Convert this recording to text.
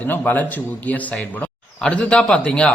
வளர்ச்சி ஊக்கிய செயல்படும். அடுத்ததா பார்த்தீங்க.